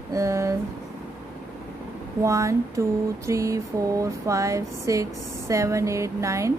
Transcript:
1 2 3 4 5 6 7 8 9.